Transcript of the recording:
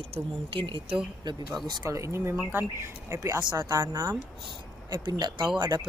Itu mungkin itu lebih bagus. Kalau ini memang kan Epi asal tanam, Epi tidak tahu ada.